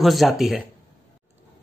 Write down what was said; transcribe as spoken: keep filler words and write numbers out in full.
घुस जाती है।